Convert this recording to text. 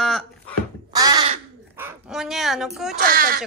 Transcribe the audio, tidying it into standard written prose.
もうね、クーちゃんたち。